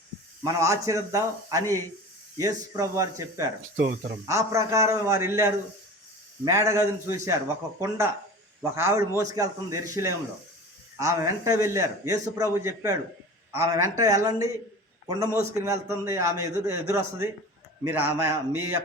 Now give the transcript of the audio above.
మనం ఆచరిద్దాం అని యేసు ప్రభు వారు చెప్పారు. స్తోత్రం. ఆ ప్రకారం వారు వెళ్ళారు. మేడగదిని చూశారు. ఒక కుండ ఒక ఆవిడ మోసుకెళ్తుంది యెరూషలేములో. ఆమె వెంట వెళ్ళారు. యేసు ప్రభు చెప్పాడు, ఆమె వెంట వెళ్ళండి, కుండ మోసుకుని వెళ్తుంది, ఆమె ఎదురొస్తుంది, మీరు ఆమె మీ